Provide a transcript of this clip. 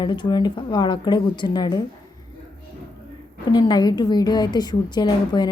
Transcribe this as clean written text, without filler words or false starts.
చూడండి, వాడు అక్కడే కూర్చున్నాడు. నేను నైట్ వీడియో అయితే షూట్ చేయలేకపోయాను.